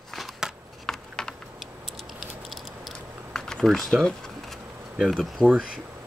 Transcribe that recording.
First up, we have the Porsche